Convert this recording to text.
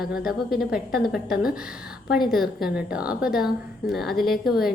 അപ്പോൾ പിന്നെ പെട്ടെന്ന് പെട്ടെന്ന് പണി തീർക്കുകയാണ് കേട്ടോ. അപ്പോൾ ഇതാ അതിലേക്ക്.